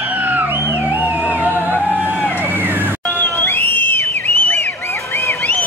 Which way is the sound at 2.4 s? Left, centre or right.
Right.